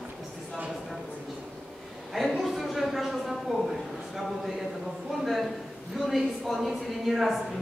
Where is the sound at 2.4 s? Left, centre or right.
Centre.